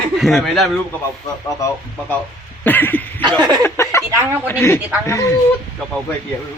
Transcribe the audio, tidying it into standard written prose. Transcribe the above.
ได้ไม่ได้ไม่รู้กระเป๋ากระเป๋ากระเป๋า ติดอังครับคนนี้ติดอังครับ กระเป๋าใครเกียร์ไม่รู้